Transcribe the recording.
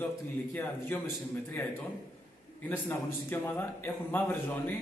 Από την ηλικία 2,5 με 3 ετών, είναι στην αγωνιστική ομάδα, έχουν μαύρη ζώνη.